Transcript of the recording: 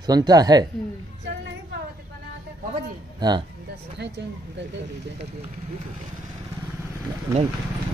सुनता है? चल नहीं पावत। बाबा जी। हाँ। 10 है चेंज दे दीजिए। नहीं।